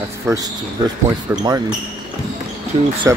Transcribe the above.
That's first points for Martin. 2-7.